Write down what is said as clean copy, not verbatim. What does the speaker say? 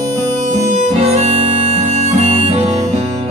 (no speech)